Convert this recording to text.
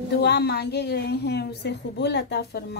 दुआ मांगे गए हैं उसे कबूल अता फरमा।